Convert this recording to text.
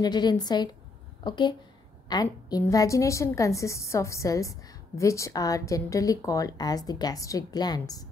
Inside, okay, and invagination consists of cells which are generally called as the gastric glands.